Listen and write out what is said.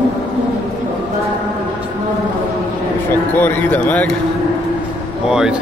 És akkor ide meg majd.